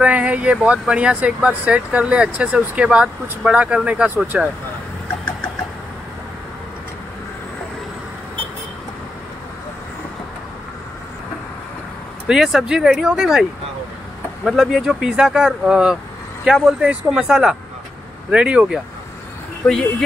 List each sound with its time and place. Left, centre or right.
0.0 s speech: centre
12.3 s speech: centre
19.6 s speech: centre